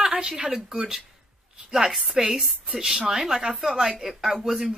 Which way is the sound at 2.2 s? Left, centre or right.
Centre.